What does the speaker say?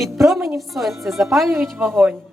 Від променів сонця запалюють вогонь.